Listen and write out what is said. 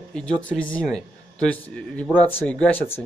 Идет с резиной, то есть вибрации гасятся.